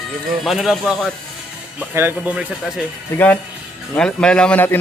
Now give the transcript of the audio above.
Mano lang po ako at kailangan ko bumalik sa taas eh. Tigan, malalaman natin.